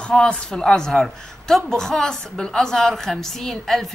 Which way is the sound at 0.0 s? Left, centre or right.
Centre.